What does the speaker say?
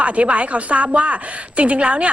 อธิบายให้เขาทราบว่าจริง ๆ แล้วเนี่ย